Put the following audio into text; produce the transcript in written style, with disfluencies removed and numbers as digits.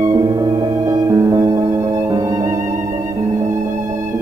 (no speech)